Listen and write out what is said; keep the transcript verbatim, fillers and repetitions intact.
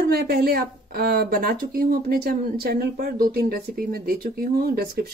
मैं पहले आप आ, बना चुकी हूँ अपने चैनल पर, दो तीन रेसिपी मैं दे चुकी हूँ, डिस्क्रिप्शन।